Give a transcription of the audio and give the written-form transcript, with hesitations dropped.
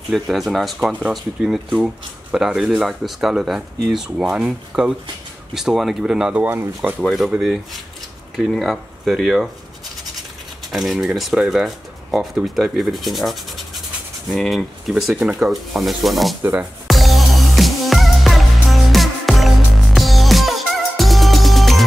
It has a nice contrast between the two, but I really like this color. That is one coat. We still want to give it another one. We've got Wade over there cleaning up the rear, and then we're going to spray that after we tape everything up, and then give a second coat on this one after that.